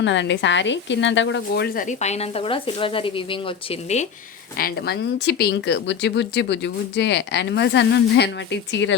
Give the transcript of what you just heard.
ఉన్నదండి శారీ. కిందంతా కూడా గోల్డ్ శారీ, పైన అంతా కూడా సిల్వర్ శారీ వీవింగ్ వచ్చింది. అండ్ మంచి పింక్, బుజ్జి బుజ్జి బుజ్జి బుజ్జి యానిమల్స్ అన్నీ ఉన్నాయన్నమాట ఈ చీరలో.